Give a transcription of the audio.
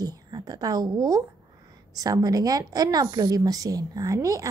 Tak tahu. Sama dengan 65 sen. Ni.